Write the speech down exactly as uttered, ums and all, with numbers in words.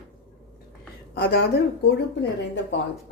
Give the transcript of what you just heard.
அதாவது கொழுப்பு நிறைந்த பால்.